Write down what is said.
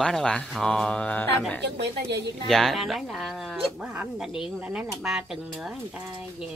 Quá đó bà. Họ Ta cũng chuẩn bị ta về Việt Nam. Dạ. Người ta nói là bữa hổm người ta điện, người ta nói là 3 tuần nữa người ta về.